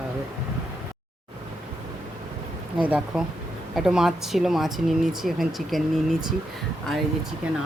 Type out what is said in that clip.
হবে। এই দেখো, একটা মাছ ছিল, মাছ নিয়ে নিয়েছি, এখানে চিকেন নিয়ে নিয়েছি। আর এই যে চিকেন।